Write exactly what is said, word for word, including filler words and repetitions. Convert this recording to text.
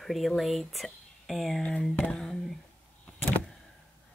Pretty late, and um,